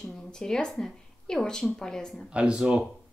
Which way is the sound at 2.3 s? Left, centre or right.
Centre.